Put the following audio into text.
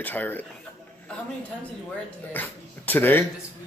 Retire it. How many times did you wear it today? Today? This week.